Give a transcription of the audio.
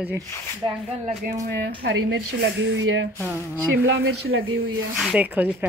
जी। बैंगन लगे हुए हैं, हरी मिर्च लगी हुई है, शिमला मिर्च लगी हुई है। देखो जी।